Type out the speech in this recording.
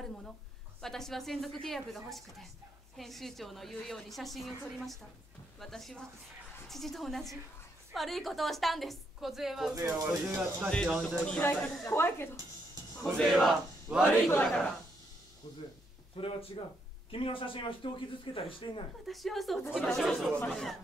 るもの。私は専属契約が欲しくて、編集長の言うように写真を撮りました。私は父と同じ悪いことをしたんです。梢は暗いけど怖いけど。梢は悪い子だから。梢、それは違う。君の写真は人を傷つけたりしていない。私は嘘をつきました。